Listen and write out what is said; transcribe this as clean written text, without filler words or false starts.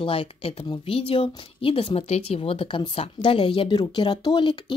Лайк этому видео и досмотреть его до конца. Далее я беру кератолик и